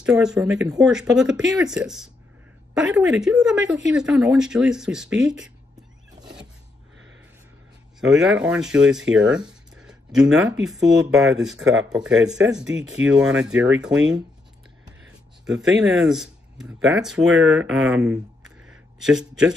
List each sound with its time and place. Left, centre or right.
0.0 s speech: centre
3.2 s speech: centre
8.0 s speech: centre
12.6 s speech: right
13.0 s speech: centre
15.4 s speech: centre